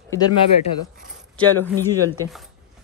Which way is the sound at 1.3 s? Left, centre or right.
Centre.